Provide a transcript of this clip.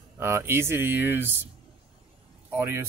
Easy to use audio.